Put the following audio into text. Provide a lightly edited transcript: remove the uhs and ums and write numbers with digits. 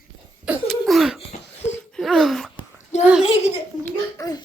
Dövmeye gidelim.